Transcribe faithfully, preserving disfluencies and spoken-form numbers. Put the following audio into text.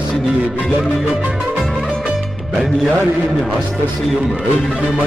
Bilemiyorum. Ben yarın hastasıyım, öldüm.